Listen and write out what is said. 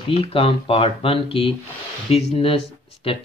BCom part 1 की business.